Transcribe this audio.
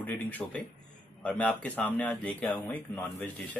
Eating show पे, और मैं आपके सामने आज लेके आया हूँ एक non veg dish है।